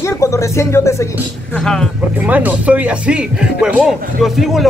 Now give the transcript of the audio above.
Cuando recién yo te seguí. Porque, mano, soy así, huevón. Yo sigo la